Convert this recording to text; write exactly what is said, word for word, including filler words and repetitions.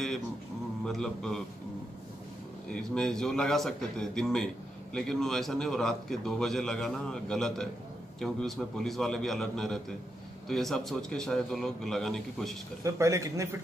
मतलब इसमें जो लगा सकते थे दिन में ही, लेकिन वो ऐसा नहीं, वो रात के दो बजे लगाना गलत है, क्योंकि उसमें पुलिस वाले भी अलर्ट नहीं रहते। तो ये सब सोच के शायद वो लोग लगाने की कोशिश करें। सर, पहले कितने फीट?